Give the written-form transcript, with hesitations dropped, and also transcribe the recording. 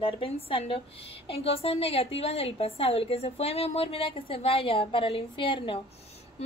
Andar pensando en cosas negativas del pasado. El que se fue, mi amor, mira que se vaya para el infierno.